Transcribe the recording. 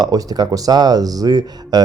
Ось така коса з